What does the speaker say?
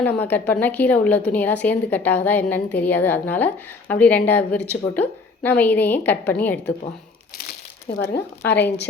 நம்ம கட் பண்ணால் கீழே உள்ள துணியெல்லாம் சேர்ந்து கட் ஆகுதா என்னன்னு தெரியாது. அதனால் அப்படி ரெண்டாக விரித்து போட்டு நம்ம இதையும் கட் பண்ணி எடுத்துப்போம். இங்கே பாருங்கள், அரை இன்ச்சு.